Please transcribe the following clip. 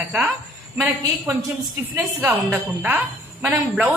మనకి కొంచెం స్టిఫ్నెస్గా ఉండకుండా మనం బ్లౌజ్.